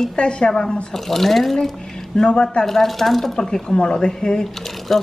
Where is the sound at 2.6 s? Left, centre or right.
Centre.